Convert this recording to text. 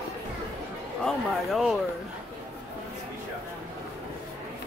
Oh my lord.